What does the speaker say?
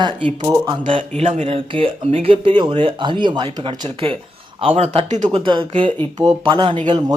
இப்போது அந்த இளம் வீரருக்கு மிகப்பெரிய ஒரு அரிய வாய்ப்பு கிடச்சிருக்கு. அவரை தட்டி தூக்கிறதுக்கு இப்போது பல அணிகள்.